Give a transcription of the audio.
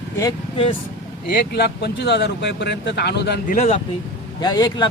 1 ते 1,25,000 रुपयेपर्यंतच अनुदान दिलं जाते. या 1 लाख.